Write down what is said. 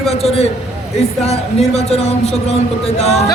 নির্বাচনে অংশগ্রহণ করতে দেওয়া।